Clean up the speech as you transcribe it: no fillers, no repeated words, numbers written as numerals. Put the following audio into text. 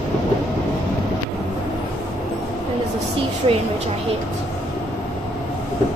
And there's a C train, which I hate.